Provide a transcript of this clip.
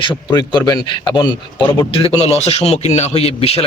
প্রয়োগ করবেন এবং পরবর্তীতে কোনো লসের সম্মুখীন না হয়ে বিশাল।